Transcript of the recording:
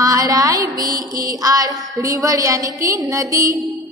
RIVER, river यानी कि नदी।